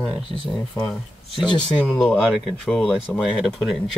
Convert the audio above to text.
She seemed fine. She just seemed a little out of control, like somebody had to put her in check.